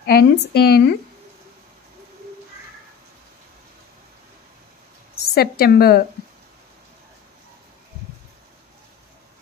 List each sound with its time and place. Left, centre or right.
0.0 s speech: left
5.2 s a woman's voice: left